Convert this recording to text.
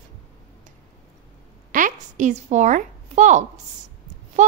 X is for fox.